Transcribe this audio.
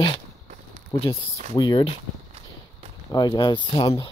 Which is weird. Alright guys,